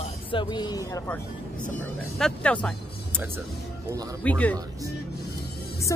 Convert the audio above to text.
So we had a park somewhere over there. That was fine. That's a whole lot of porta We good. potties. So.